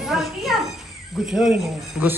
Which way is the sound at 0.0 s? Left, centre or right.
Centre.